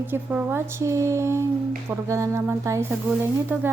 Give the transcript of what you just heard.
Thank you for watching. Purga na naman tayo sa gulay nito, guys.